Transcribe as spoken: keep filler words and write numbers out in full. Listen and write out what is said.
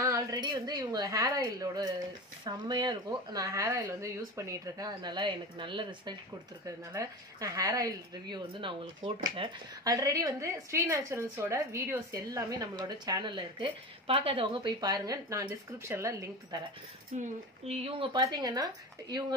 நான் ஆல்ரெடி வந்து இவங்க ஹேர் ஆயிலோட செம்மையாக இருக்கும். நான் ஹேர் ஆயில் வந்து யூஸ் பண்ணிட்டு இருக்கேன். அதனால எனக்கு நல்ல ரிசல்ட் கொடுத்துருக்கிறதுனால நான் hair oil review வந்து நான் உங்களுக்கு போட்டிருக்கேன். ஆல்ரெடி வந்து ஸ்ரீ நேச்சுரல்ஸோட வீடியோஸ் எல்லாமே நம்மளோட சேனலில் இருக்குது. பார்க்காதவங்க போய் பாருங்கள். நான் டிஸ்கிரிப்ஷனில் லிங்க் தரேன். இவங்க பார்த்தீங்கன்னா இவங்க.